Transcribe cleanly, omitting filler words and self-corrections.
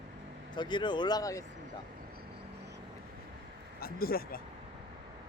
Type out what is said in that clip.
저기를 올라가겠습니다. 안 돌아가.